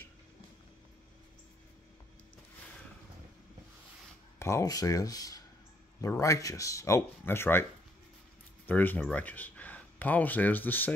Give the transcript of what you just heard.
Paul says the righteous. Oh, that's right. There is no righteous. Paul says the saved.